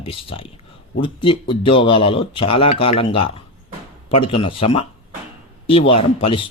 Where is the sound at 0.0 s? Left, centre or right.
Left.